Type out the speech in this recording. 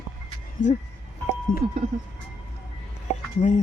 May.